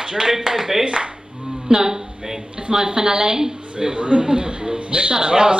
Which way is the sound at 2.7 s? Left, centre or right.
Centre.